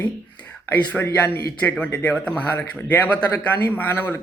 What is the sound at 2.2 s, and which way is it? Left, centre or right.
Speech, centre.